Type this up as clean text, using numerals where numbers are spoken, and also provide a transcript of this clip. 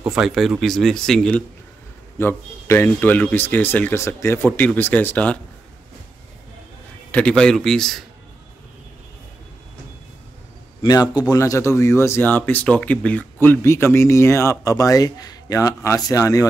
को 5-5 रुपीज़ में सिंगल, जो आप 10-12 रुपीज़ के सेल कर सकते हैं। 40 रुपीज़ का स्टार, 35 रुपीज़। मैं आपको बोलना चाहता हूँ व्यूअर्स, यहाँ पे स्टॉक की बिल्कुल भी कमी नहीं है। आप अब आए या आज से आने वाले।